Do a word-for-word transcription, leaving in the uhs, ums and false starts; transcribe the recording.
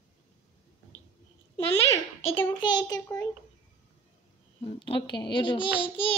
Mama, এটা মুখে এটা কই? Okay, you do. এই যে।